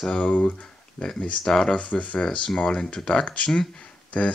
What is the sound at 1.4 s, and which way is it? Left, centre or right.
Speech, centre.